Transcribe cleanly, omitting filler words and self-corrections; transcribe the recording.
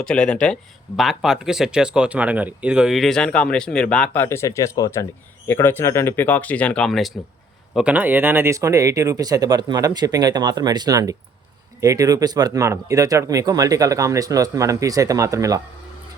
లేదంటే బ్యాక్ పార్ట్కి సెట్ చేసుకోవచ్చు మేడం గారు. ఇదిగో ఈ డిజైన్ కాంబినేషన్ మీరు back part set చేసుకోవచ్చు అండి. ఇక్కడ వచ్చినటువంటి peacocks design combination, ఓకేనా? ఏదైనా తీసుకోండి, 80 రూపీస్ అయితే పడుతుంది మేడం. షిప్పింగ్ అయితే మాత్రం అడిషనల్ అండి. 80 రూపీస్ పడుతుంది మేడం. ఇది వచ్చేటప్పుడు మీకు మల్టీ కలర్ కాంబినేషన్లో వస్తుంది మేడం. పీస్ అయితే మాత్రం ఇలా.